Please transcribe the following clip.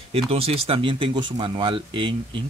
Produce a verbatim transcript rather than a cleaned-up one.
Entonces también tengo su manual en inglés.